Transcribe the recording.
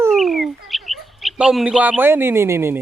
ต้มดีกว่าไหมนี่นี่นี่นี่